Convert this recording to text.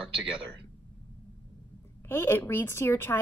Together. Okay, it reads to your child.